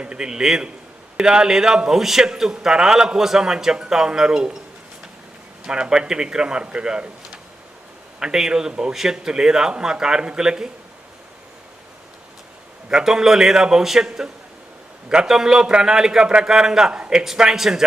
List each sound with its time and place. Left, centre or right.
0.0 s a man's voice: centre
5.6 s a man's voice: centre
8.2 s a man's voice: centre
12.9 s a man's voice: centre